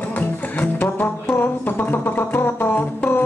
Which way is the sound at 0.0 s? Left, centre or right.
Left.